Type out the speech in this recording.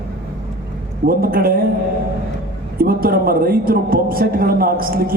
ಒಂದು ಕಡೆ ಇವತ್ತು ನಮ್ಮ ರೈತರು ಪಂಪ್ ಸೆಟ್ಗಳನ್ನು ಹಾಕಿಸ್ಲಿಕ್ಕೆ.